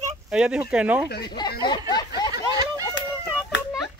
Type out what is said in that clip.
Ella dijo que no.